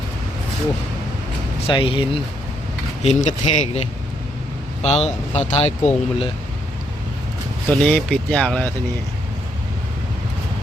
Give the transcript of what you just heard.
โอ้ ใส่หิน หินกระแทกเลย ฝาท้ายโกงหมดเลย ตัวนี้ปิดยากแล้วทีนี้